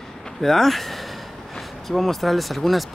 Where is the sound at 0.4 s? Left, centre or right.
Centre.